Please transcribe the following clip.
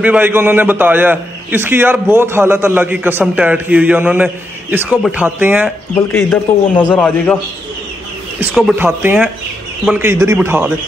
भाई को उन्होंने बताया है इसकी यार बहुत हालत अल्लाह की कसम टाइट की हुई है उन्होंने। इसको बिठाते हैं, बल्कि इधर तो वो नज़र आ जाएगा, इसको बिठाते हैं, बल्कि इधर ही बिठा दे।